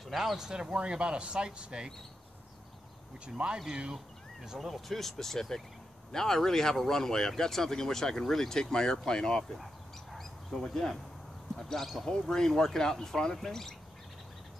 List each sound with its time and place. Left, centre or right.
0.1 s speech: centre
0.5 s speech: centre
3.3 s speech: centre
4.5 s speech: centre
10.1 s a sound: centre
11.5 s speech: centre